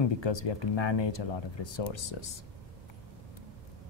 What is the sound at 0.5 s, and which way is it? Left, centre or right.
Speech, left.